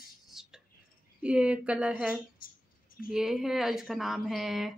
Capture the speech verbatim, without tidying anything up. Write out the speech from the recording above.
ये कलर है, ये है और इसका नाम है।